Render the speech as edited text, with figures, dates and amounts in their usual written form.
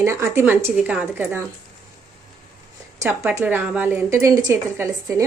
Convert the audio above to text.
అతి మంచిది కాదు కదా. చప్పట్లు రావాలి అంటే రెండు చేతులు కలిస్తేనే.